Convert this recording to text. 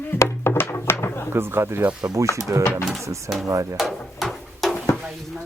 Kız Kadir yaptı. Bu işi de öğrenmişsin sen var ya.